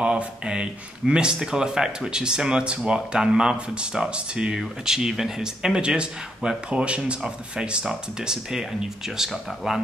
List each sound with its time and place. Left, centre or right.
0.0 s speech: centre